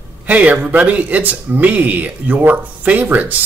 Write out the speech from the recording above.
Hey everybody, it's me, your favorite